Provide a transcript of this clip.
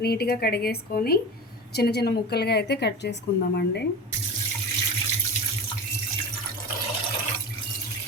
నీట్గా కడిగేసుకొని చిన్న చిన్న ముక్కలుగా అయితే కట్ చేసుకుందామండి.